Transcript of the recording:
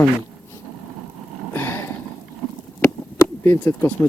500 kosmetyków.